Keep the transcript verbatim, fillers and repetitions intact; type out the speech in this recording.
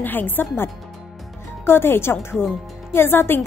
Hành sấp mặt, cơ thể trọng thương, nhận ra tình.